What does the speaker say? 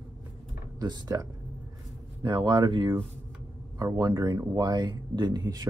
The step. Now, a lot of you are wondering, why didn't he show